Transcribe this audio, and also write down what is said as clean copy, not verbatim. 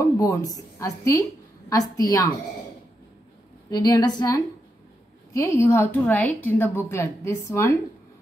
Bones. Asti, Astiyan. Did you understand? Okay, you have to write in the booklet. This one.